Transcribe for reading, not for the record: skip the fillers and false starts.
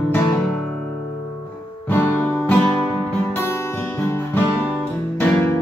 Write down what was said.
(no speech)